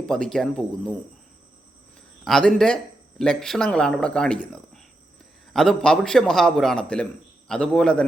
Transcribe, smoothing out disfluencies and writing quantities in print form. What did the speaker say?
പതിക്കാൻ പോകുന്നു. അതിന്റെ ലക്ഷണങ്ങളാണ് ഇവിടെ കാണിക്കുന്നത്. അത് ഭവിഷ്യ മഹാപുരാണത്തിലും അതുപോലെ തന്നെ.